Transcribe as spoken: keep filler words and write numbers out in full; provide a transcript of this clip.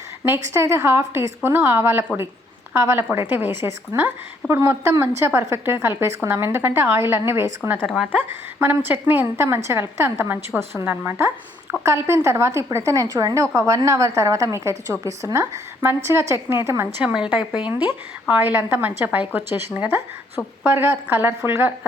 Next అయితే half tea spoon ఆవాల పొడి ఆవాల పొడి అయితే వేసేసుకున్నా. ఇప్పుడు మొత్తం మంచిగా పర్ఫెక్ట్గా కలిపేసుకుందాం. ఎందుకంటే ఆయిల్ అన్నీ వేసుకున్న తర్వాత మనం చట్నీ ఎంత మంచిగా కలిపితే అంత మంచిగా వస్తుందన్నమాట. కలిపిన తర్వాత ఇప్పుడైతే నేను చూడండి ఒక వన్ అవర్ తర్వాత మీకైతే చూపిస్తున్నా. మంచిగా చట్నీ అయితే మంచిగా మెల్ట్ అయిపోయింది. ఆయిల్ అంతా మంచిగా పైకి వచ్చేసింది కదా, సూపర్గా కలర్ఫుల్గా.